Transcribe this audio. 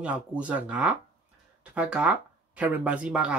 395တစ်ဖက်က Karim Benzema က